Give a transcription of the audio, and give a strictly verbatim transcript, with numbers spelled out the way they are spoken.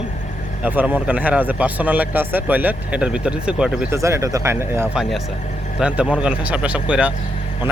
তারপরে মনে করেন হেরা যে পার্সোনাল একটা আছে টয়লেট, এটার ভিতরে দিচ্ছি, কয়টার ভিতরে যান, এটাতে পানি আছে। তো হ্যাঁ, মনে করেন ফেসাব টেসাব কইরা।